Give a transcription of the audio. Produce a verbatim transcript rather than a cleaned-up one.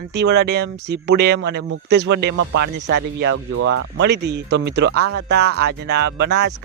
Dantiwada dam, Sipu dam અને મુક્તેશ્વર ડેમમાં પાણીની સારી એવી આવક જોવા મળી હતી. તો મિત્રો, આ હતા આજના બનાસ.